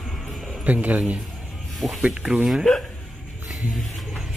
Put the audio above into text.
Bengkelnya. Pit crew-nya.